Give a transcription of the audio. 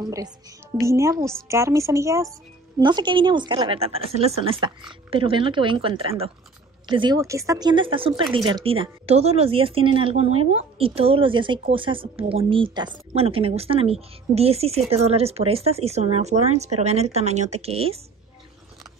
Hombres. Vine a buscar, mis amigas. No sé qué vine a buscar, la verdad, para serles honesta. Pero vean lo que voy encontrando. Les digo que esta tienda está súper divertida. Todos los días tienen algo nuevo y todos los días hay cosas bonitas. Bueno, que me gustan a mí. $17 por estas y son Ralph Lauren, pero vean el tamañote que es.